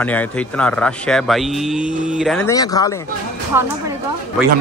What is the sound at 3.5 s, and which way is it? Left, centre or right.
Speech, centre.